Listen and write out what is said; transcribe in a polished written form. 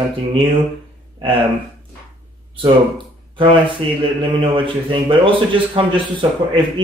Something new. So come and see, let me know what you think. But also just come just to support. If